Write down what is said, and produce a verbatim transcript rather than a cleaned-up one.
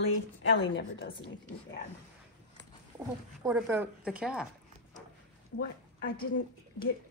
Ellie, Ellie never does anything bad. What about the cat? What? I didn't get.